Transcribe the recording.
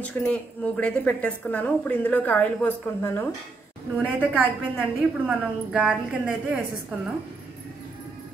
మూకుడైతే పెట్టేసుకున్నాను. ఇప్పుడు ఇందులోకి ఆయిల్ పోసుకుంటున్నాను. నూనె అయితే కాగిపోయిందండి. ఇప్పుడు మనం గారెల కింద అయితే వేసేసుకుందాం.